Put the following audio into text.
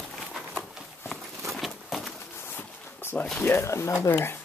Looks like yet another